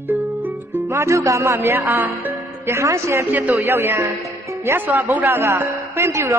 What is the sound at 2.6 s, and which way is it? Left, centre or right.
Speech, right.